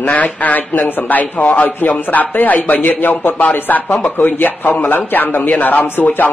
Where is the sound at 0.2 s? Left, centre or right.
Left.